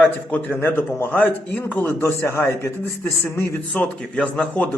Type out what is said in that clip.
Котрі не допомагають, інколи досягає 57%. Я знаходив.